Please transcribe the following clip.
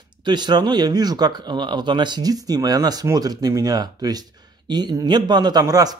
То есть все равно я вижу, как вот она сидит с ним, и она смотрит на меня. То есть, и нет бы она там раз.